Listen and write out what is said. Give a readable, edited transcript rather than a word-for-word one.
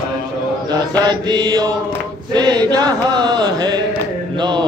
14 सदियों से जहां है।